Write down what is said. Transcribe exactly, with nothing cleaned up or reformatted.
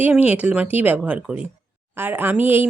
আমি এঁটেল মাটিই ব্যবহার করি। আর আমি এই।